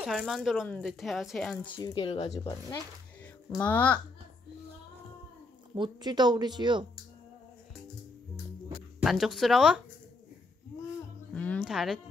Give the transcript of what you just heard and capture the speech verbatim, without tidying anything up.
잘 만들었는데 대하 제한 지우개를 가지고 왔네. 엄마, 멋지다 우리 지우. 만족스러워? 음, 잘했다.